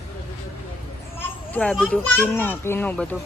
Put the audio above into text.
જો આ બધું ભીનું ભીનું બધું.